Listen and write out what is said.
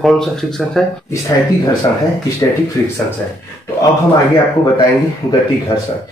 कौन सा फ्रिक्शन है? स्थैतिक घर्षण है, स्टैटिक फ्रिक्शन है। तो अब हम आगे आपको बताएंगे गति घर्षण।